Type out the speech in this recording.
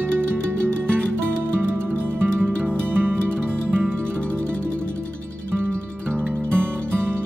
(no speech)